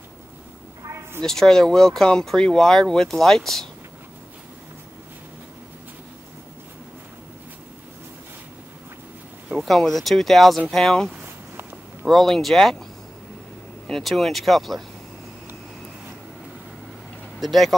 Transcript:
This trailer will come pre-wired with lights. It will come with a 2,000 pound rolling jack and a 2-inch coupler. The deck